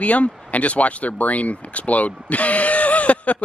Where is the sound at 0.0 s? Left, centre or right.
Left.